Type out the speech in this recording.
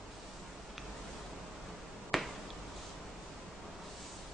(no speech)